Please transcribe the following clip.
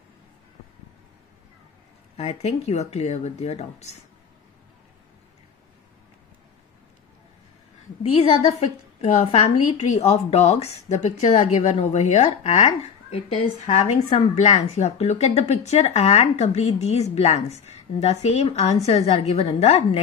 I think you are clear with your doubts. These are the family tree of dogs. The pictures are given over here and it is having some blanks. You have to look at the picture and complete these blanks. And the same answers are given in the next.